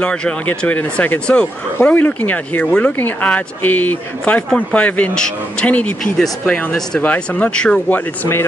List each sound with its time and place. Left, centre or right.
0.0 s a man's voice: centre
1.2 s a man's voice: centre
1.8 s speech: left
5.1 s a man's voice: centre
5.7 s speech: left
6.1 s a man's voice: centre
7.0 s speech: left